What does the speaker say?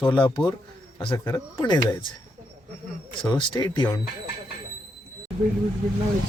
सोलापूर असं करत पुणे जायचं. So stay tuned.